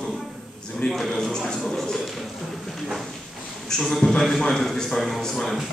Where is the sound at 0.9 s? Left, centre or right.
Centre.